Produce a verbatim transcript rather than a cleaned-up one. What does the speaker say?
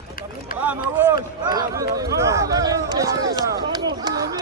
¡Vamos, vos! ¡Vamos, Clemente! ¡Vamos, Clemente!